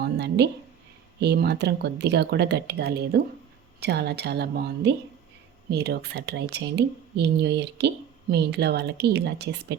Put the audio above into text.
బాగుందండి. ఏమాత్రం కొద్దిగా కూడా గట్టిగా లేదు. చాలా చాలా బాగుంది. మీరు ఒకసారి ట్రై చేయండి. ఈ న్యూ ఇయర్కి మీ ఇంట్లో వాళ్ళకి ఇలా చేసి.